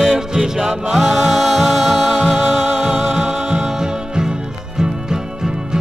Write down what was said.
Jamais.